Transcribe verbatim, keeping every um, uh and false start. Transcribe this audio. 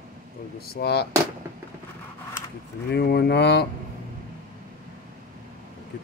Plug the slot. Get the new one up. Get